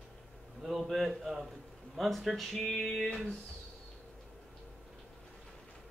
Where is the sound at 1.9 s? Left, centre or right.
Centre.